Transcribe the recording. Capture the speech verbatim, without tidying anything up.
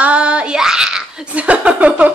Uh, yeah! So.